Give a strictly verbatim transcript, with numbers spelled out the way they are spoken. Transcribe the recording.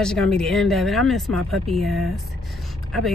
That's gonna be the end of it. I miss my puppy ass. I've been